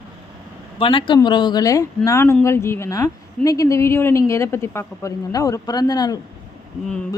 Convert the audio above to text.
வணக்கம் உறவுகளே, நான் உங்கள் ஜீவனா. இன்றைக்கி இந்த வீடியோவில் நீங்கள் எதை பற்றி பார்க்க போகிறீங்கன்னா, ஒரு பிறந்தநாள்.